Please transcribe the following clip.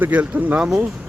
వెళ్తున్నాము.